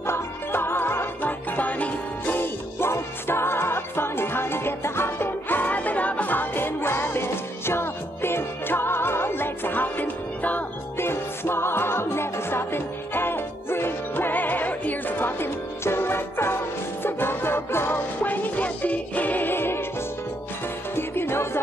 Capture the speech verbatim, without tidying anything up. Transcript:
Bop, bop, like a bunny. We won't stop. Funny, honey, get the hoppin' habit of a hoppin' rabbit. Jumping tall, legs a hoppin', thumping small, never stopping. Everywhere, ears a flopping, to and fro. So go, go, go when you get the itch. Give your nose a